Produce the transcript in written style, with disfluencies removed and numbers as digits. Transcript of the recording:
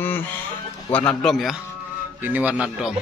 Warna dom ya. Ini warna dom.